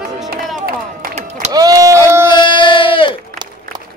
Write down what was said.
Schneller fahren. Hey!